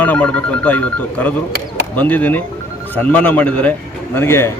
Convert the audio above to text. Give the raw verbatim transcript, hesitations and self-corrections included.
ಮಾಡಬೇಕು ಅಂತ ಇವತ್ತು ಕರೆದ್ರು, ಬಂದಿದ್ದೀನಿ. ಸನ್ಮಾನ ಮಾಡಿದ್ದಾರೆ ನನಗೆ.